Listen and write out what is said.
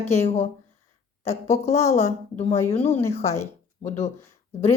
Я його так поклала, думаю, ну нехай буду.